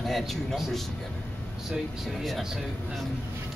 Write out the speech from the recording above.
Add two numbers together. So yeah, so.